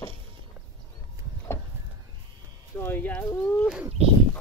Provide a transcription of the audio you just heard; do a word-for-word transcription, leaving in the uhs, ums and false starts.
Rồi dạ.